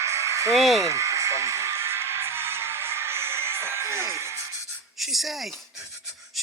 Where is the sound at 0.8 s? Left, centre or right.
Right.